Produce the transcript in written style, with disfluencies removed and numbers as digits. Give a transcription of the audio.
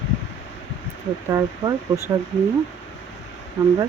তো তারপর প্রসাদ নিয়ে আমরা।